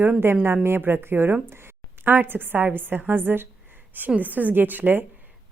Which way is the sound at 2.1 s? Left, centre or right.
Right.